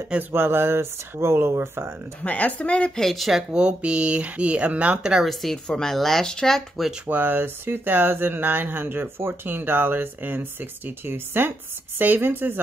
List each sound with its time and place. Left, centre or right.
0.1 s speech: right
2.2 s speech: centre
3.0 s speech: centre
5.3 s speech: centre
7.1 s speech: right